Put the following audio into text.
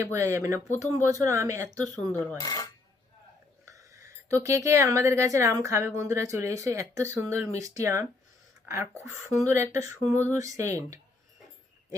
বোঝা যাবে না। প্রথম বছর আম এত সুন্দর হয়। তো কে কে আমাদের গাছের আম খাবে বন্ধুরা চলে এসো। এত সুন্দর মিষ্টি আম আর খুব সুন্দর একটা সুমধুর সেন্ট।